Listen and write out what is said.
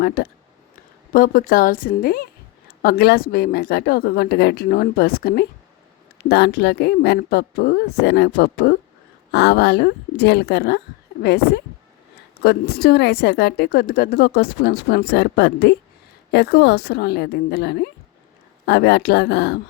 అన్నమాట. పోపుకి కావాల్సింది ఒక గ్లాస్ బియ్యమే కాబట్టి ఒక గుంట గరిటె నూనె పోసుకొని దాంట్లోకి మినపప్పు, శనగపప్పు, ఆవాలు, జీలకర్ర వేసి కొంచెం రైసే కాబట్టి కొద్ది కొద్దిగా ఒక స్పూన్ స్పూన్ సరిపోద్ది, ఎక్కువ అవసరం లేదు ఇందులోని. అవి అట్లాగా.